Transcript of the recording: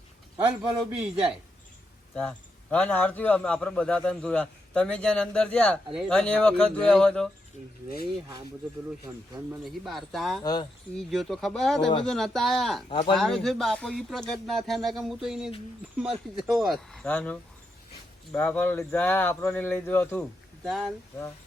ભલ ભલો બી જાય. હા, અને હારતું આપણે બધા તને જોયા, તમે જ્યાં અંદર ગયા અરે અને એ વખત જોયા હોય તો. નહીં, હા, બધું પેલું શમશાનમાં નહીં બારતા. ઈ જો તો ખબર હે, તમે તો નતા આયા. હા, પણ સારું થયું બાપો ઈ પ્રગટ ના થયા, નકર હું તો એને મરી જવો. તાનું બાપા લઈ જાય, આપણને લઈ જવા તું. તાન. હા.